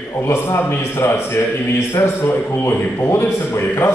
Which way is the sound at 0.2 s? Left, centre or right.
Left.